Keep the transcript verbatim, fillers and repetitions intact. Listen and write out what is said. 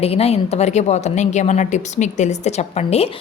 అడిగినా ఇంతవరకే పోతున్నాయి. ఇంకేమన్నా టిప్స్ మీకు తెలిస్తే చెప్పండి.